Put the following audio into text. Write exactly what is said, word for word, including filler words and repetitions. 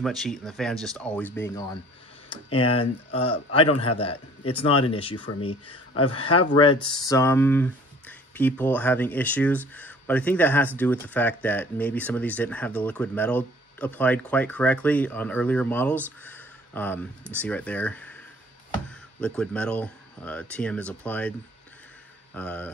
Much heat and the fans just always being on. And uh, I don't have that. It's not an issue for me. I have read some people having issues, but I think that has to do with the fact that maybe some of these didn't have the liquid metal applied quite correctly on earlier models. Um, you see right there, liquid metal, uh, T M is applied. Uh,